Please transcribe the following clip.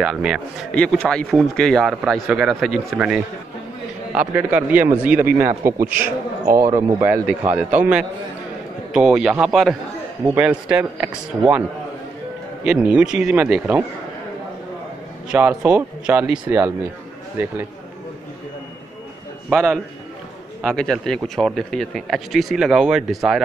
रियाल में है। ये कुछ आईफोन्स के यार प्राइस वगैरह थे जिनसे मैंने अपडेट कर दिया। मज़ीद अभी मैं आपको कुछ और मोबाइल दिखा देता हूँ मैं। तो यहाँ पर मोबाइल स्टेर X1, ये न्यू चीज़ मैं देख रहा हूँ, 440 रियाल में, देख लें। बहरहाल आगे चलते हैं, कुछ और देखते जाते हैं। HTC लगा हुआ है, डिज़ायर।